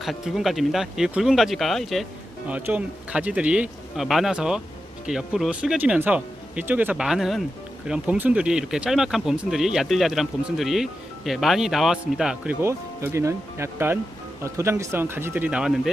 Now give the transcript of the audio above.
굵은 가지입니다. 이 굵은 가지가 이제 좀 가지들이 많아서 이렇게 옆으로 숙여지면서 이쪽에서 많은 그런 봄순들이 이렇게 짤막한 봄순들이, 야들야들한 봄순들이 많이 나왔습니다. 그리고 여기는 약간 도장지성 가지들이 나왔는데.